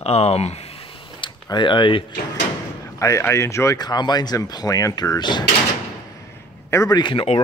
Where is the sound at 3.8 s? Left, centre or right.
Left.